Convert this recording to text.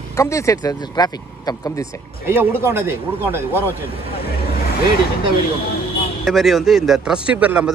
Come this side sir, traffic. Come this side. ஐயா உடுக்க வேண்டாது, உடுக்க வேண்டாது, ஓரம் வச்சு வேடி எந்த வேடி. அதே மாதிரி வந்து இந்த த்ரஸ்ட் பேரில்.